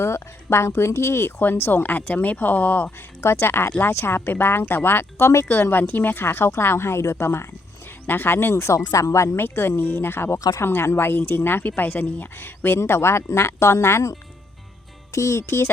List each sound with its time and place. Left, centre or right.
0.0 s speech: left
3.2 s a woman's voice: left
8.8 s speech: left
9.4 s a woman's voice: left
15.1 s a woman's voice: left